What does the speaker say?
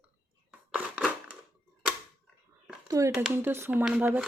তো এটা কিন্তু সমানভাবে।